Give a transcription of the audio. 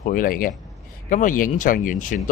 倍嚟嘅。咁啊，影像完全都。